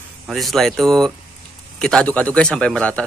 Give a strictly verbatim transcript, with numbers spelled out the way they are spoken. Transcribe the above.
Nanti setelah itu kita aduk-aduk guys sampai merata.